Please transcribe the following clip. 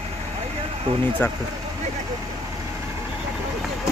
दोन्ही चाक.